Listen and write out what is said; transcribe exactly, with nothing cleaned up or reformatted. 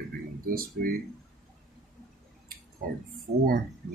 This week, part four.